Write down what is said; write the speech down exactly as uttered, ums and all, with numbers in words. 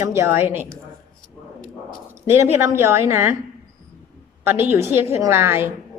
น้ำย้อยนี่ นี่น้ำพริกน้ำย้อยนะ ตอนนี้อยู่เชียงราย